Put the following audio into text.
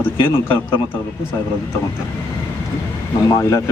ಅದಕ್ಕೇನು ಕ್ರಮ ತಗೋಬೇಕು ಸಾಹೇಬರು ಅದನ್ನು ತಗೊತಾರೆ ನಮ್ಮ ಇಲಾಖೆ.